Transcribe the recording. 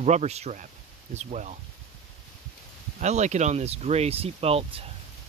Rubber strap as well. I like it on this gray seatbelt.